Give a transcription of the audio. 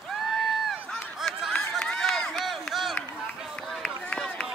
All right, Tommy, start to go, go, go.